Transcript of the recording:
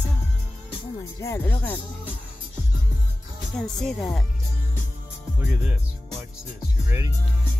Oh my God, look at. You can see that. Look at this. Watch this. You ready?